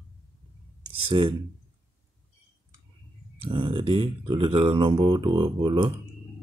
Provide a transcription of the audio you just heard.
Sen. Jadi tulis dalam nombor 20.